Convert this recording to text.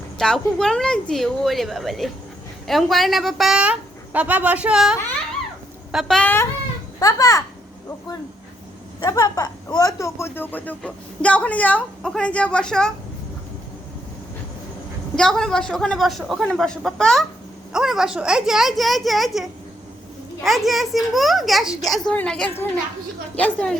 তাও খুব গরম লাগছে। ওরে বাবালে, এরকম করে না পাপা। পাপা বসো, পাপা পাপা ওখান তা পাপা ও তোকো তোকো তোকো, যাও ওখানে যাও, ওখানে যাও বসো, যাও ওখানে বসো, ওখানে বসো, ওখানে বসো পাপা, ওখানে বসো। এই যে এই যে এই যে এই যে এই যে সিম্বু, গ্যাস গ্যাস ধরে না, গ্যাস ধরে না, গ্যাস ধরে না।